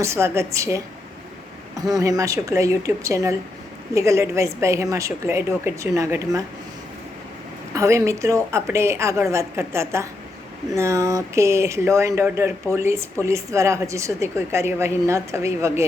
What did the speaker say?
સ્વાગત છે. હું Hema Shukla, YouTube channel Legal Advice by Hema Shukla Advocate, જુનાગઢમાં. હવે મિત્રો, આપણે આગળ વાત કરતા હતા કે law and order, police દ્વારા હજી સુધી કોઈ કાર્યવાહી ન થવી વગેરે.